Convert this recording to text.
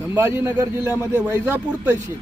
संभाजीनगर जिल्ह्यामध्ये वैजापूर तहसील.